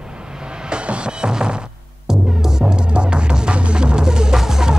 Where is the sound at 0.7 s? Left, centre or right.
Right.